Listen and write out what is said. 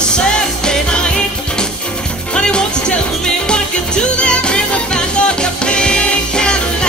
Saturday night. Honey, won't you tell me what you do there in the back of your pink Cadillac?